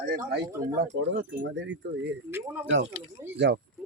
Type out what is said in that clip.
আরে ভাই, তোমরা করো, তোমাদেরই তো এ। যাও যাও।